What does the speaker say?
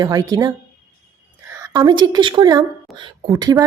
হয় কি না। আমি জিজ্ঞেস করলাম, কুঠি।